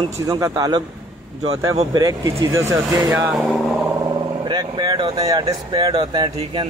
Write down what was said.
उन चीज़ों का ताल्लुक जो होता है वो ब्रेक की चीज़ों से होती है, या ब्रेक पैड होते हैं या डिस्क पैड होते हैं, ठीक है।